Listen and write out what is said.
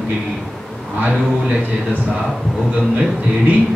ആലോല ചേതസ ഭോഗങ്ങൾ തേടി.